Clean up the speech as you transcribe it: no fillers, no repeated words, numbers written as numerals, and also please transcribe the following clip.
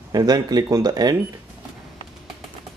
and then click on the end.